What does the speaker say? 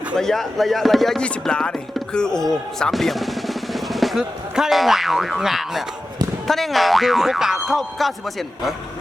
ระยะ 20 หลานี่คือโอ้โหสามเหลี่ยม คือถ้าได้งางเนี่ย ถ้าได้งางคือโอกาสเข้า 90%